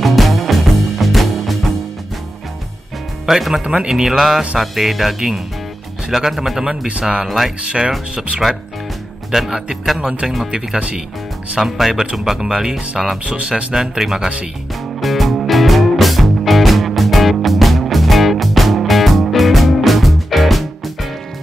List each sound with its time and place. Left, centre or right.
0.0 s music: centre
3.3 s speech: centre
3.6 s speech: centre
3.9 s speech: centre
6.9 s speech: centre
7.2 s speech: centre
9.3 s speech: centre
10.2 s speech: centre
10.5 s speech: centre
11.6 s speech: centre
13.7 s speech: centre
15.0 s music: centre